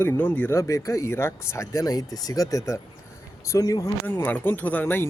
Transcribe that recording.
ಇನ್ನೊಂದು ಇರಬೇಕು, ಇರಾಕೆ ಸಾಧ್ಯನ ಐತಿ, ಸಿಗತ್ತೈತ. ಸೊ ನೀವು ಹಂಗೆ ಹಂಗೆ ಮಾಡ್ಕೊಂತ ಹೋದಾಗ.